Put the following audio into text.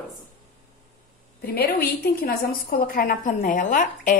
Primeiro item que nós vamos colocar na panela é